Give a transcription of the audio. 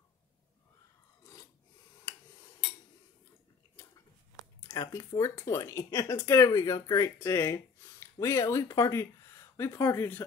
Happy 420. It's gonna be a great day. We partied.